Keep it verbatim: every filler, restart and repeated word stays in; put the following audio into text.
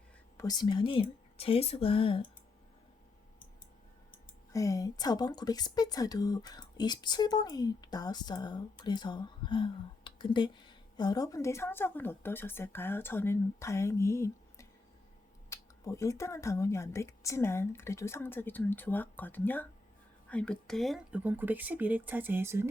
보시면은 재수가 네, 저번 구백십 회차도 이십칠 번이 나왔어요. 그래서 아휴, 근데 여러분들 성적은 어떠셨을까요? 저는 다행히 뭐 일 등은 당연히 안 됐지만 그래도 성적이 좀 좋았거든요. 아무튼 이번 구백십일 회차 재수는